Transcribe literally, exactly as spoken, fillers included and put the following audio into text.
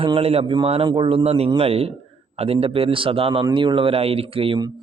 അഭിമാനം കൊള്ളുന്ന നിങ്ങൾ അതിന്റെ പേരിൽ സദാ നന്ദിയുള്ളവരായിരിക്കുകയും.